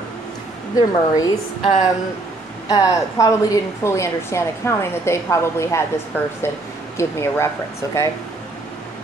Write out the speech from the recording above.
They're Murrays, probably didn't fully understand accounting, that they probably had this person give me a reference, okay?